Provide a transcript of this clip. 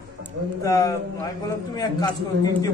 তা আমি বললাম তুমি এক কাজ করো, তিনটে।